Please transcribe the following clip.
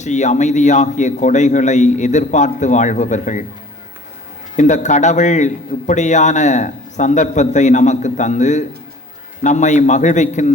அமைதியாகிய கொடைகளை எதிர்பார்த்து வாழ்பவர்கள். இந்த கடவுள் இப்படியான சந்தர்ப்பத்தை நமக்கு தந்து நம்மை மகிழ்விக்கின்ற.